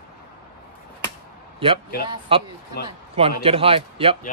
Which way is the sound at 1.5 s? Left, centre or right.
Centre.